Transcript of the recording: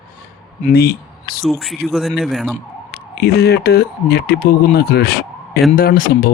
നീ സൂക്ഷിക്കുക തന്നെ വേണം. ഇത് കേട്ട് ഞെട്ടിപ്പോകുന്ന കൃഷ്, എന്താണ് സംഭവം?